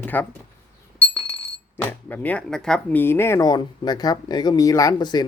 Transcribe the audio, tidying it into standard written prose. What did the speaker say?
ครับ เนี่ยแบบเนี้ยนะครับมีแน่นอนนะครับไอ้ก็มี1,000,000%